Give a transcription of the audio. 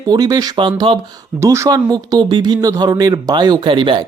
পরিবেশ বান্ধব দূষণমুক্ত বিভিন্ন ধরনের bio carry bag.